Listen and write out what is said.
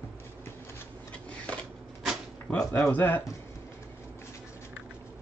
Well, that was that.